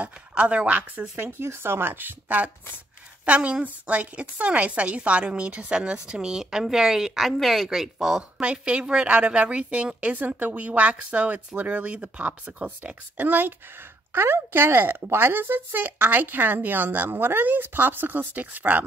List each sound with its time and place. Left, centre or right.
0.0 s a woman's voice: right
1.1 s a woman's voice: right; by 8.3 s centre
8.4 s a woman's voice: right
10.1 s speech: right
14.1 s speech: right